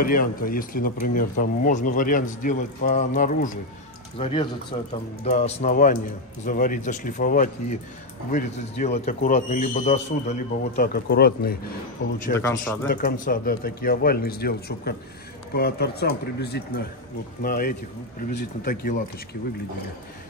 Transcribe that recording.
Варианта, если, например, там можно вариант сделать по наружу, зарезаться там до основания, заварить, зашлифовать и вырезать, сделать аккуратно либо до суда, либо вот так аккуратный получается. До конца, да? До конца, да, такие овальные сделать, чтобы как по торцам приблизительно, вот на этих приблизительно такие латочки выглядели.